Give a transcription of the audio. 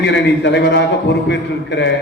இளைஞரணி தலைவராக பொறுப்பேற்றிருக்கிற.